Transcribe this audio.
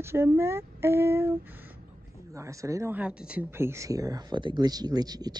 Your mouth. You guys, so they don't have the toothpaste here for the glitchy, glitchy, itchy.